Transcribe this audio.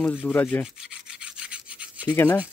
मजदूर आज, ठीक है ना।